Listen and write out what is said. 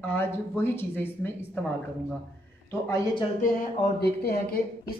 आज वही चीज़ें इसमें इस्तेमाल करूँगा। तो आइए चलते हैं और देखते हैं कि इस।